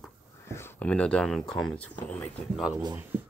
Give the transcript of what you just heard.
Let me know down in the comments if you want to make me another one.